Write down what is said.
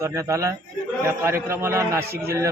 करण्यात आला. या कार्यक्रमाला नाशिक जिल्ह्या.